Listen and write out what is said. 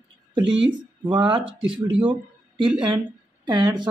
Please watch this video till end and.